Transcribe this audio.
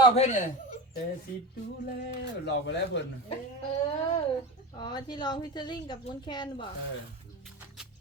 องเพลงเนี่ยแต่สิดูแล้วลองไปแล้วเพิ่น เออ อ๋อที่ร้อง featuring กับมนแคนบอก เออ